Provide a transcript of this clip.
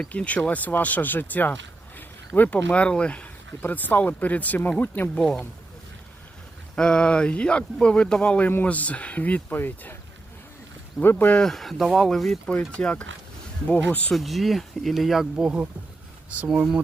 Закінчилось ваше життя. Ви померли і предстали перед всемогутнім Богом. Як би ви давали йому відповідь? Ви би давали відповідь як Богу судді або як Богу своєму.